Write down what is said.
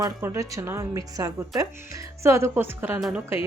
ಮಾಡಿಕೊಂಡ್ರೆ ಚೆನ್ನಾಗಿ ಮಿಕ್ಸ್ ಆಗುತ್ತೆ. ಸೊ ಅದಕ್ಕೋಸ್ಕರ ನಾನು ಕೈ.